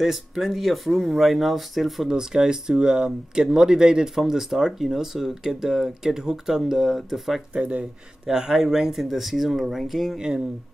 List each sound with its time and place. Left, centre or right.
0.0 s speech: centre
2.0 s speech: centre
7.5 s speech: right
8.3 s speech: centre